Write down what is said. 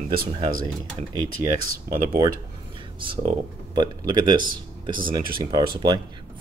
This one has an ATX motherboard. So, but look at this. This is an interesting power supply.